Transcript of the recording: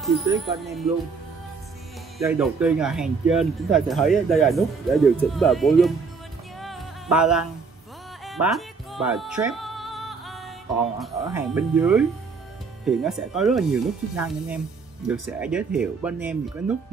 Chi tiết của anh em luôn. Đây, đầu tiên là hàng trên chúng ta sẽ thấy đây là nút để điều chỉnh về volume, balance, bass và treble. Còn ở hàng bên dưới thì nó sẽ có rất là nhiều nút chức năng anh em. Được sẽ giới thiệu bên em những cái nút.